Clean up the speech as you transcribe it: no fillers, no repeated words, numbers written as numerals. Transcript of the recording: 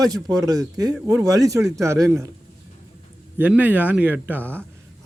போடுறதுக்கு ஒரு வழி சொல்லித்தாருங்கிறார். என்னையான்னு கேட்டால்,